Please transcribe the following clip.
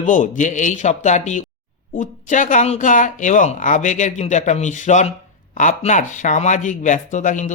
যে এই সপ্তাহটি উচ্চাকাঙ্ক্ষা এবং আবেগের কিন্তু একটা মিশ্রণ। আপনার সামাজিক ব্যস্ততা কিন্তু।